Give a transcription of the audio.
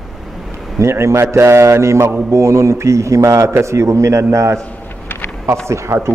نعمتان مغبون فيهما كثير من الناس: الصحة.